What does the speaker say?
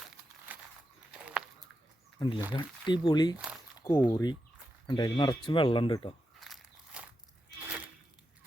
കണ്ടില്ലേ, അടിപൊളി കോറി. എന്തായാലും നിറച്ചും വെള്ളമുണ്ട് കേട്ടോ.